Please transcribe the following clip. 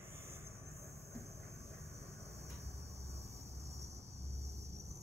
(no speech)